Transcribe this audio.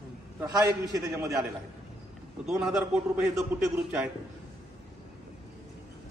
तर हा एक विषय त्याच्यामध्ये आलेला आहे. तर 2000 कोटी रुपये हे द कुटे ग्रुपचे आहेत.